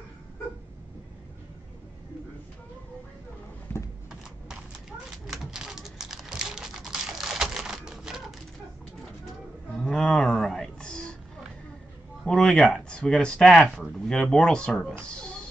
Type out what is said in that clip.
All right. What do we got? We got a Stafford. We got a Bortle Service.